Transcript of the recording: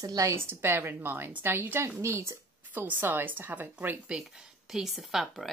Delays to bear in mind. Now you don't need full size to have a great big piece of fabric.